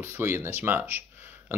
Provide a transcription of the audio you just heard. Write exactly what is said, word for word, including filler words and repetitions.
Three in this match. And